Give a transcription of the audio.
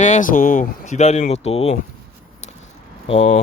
계속 기다리는 것도.